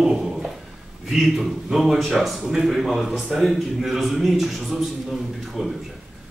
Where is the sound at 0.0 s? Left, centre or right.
Centre.